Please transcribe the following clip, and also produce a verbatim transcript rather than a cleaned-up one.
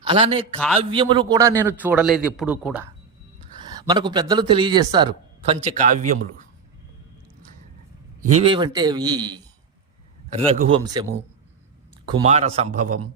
అలానే కావ్యములు కూడా నేను చూడలేదు ఎప్పుడూ కూడా. మనకు పెద్దలు తెలియజేస్తారు పంచకావ్యములు ఏవేవంటే అవి రఘువంశము, కుమార సంభవం.